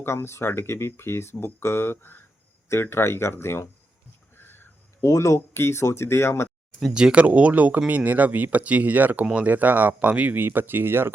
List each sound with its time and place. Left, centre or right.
0.0 s speech: left
4.4 s a sound: left
4.9 s speech: left
6.9 s speech: centre
10.3 s speech: right